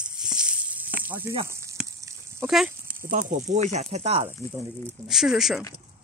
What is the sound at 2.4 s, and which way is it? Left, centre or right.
Speech, right.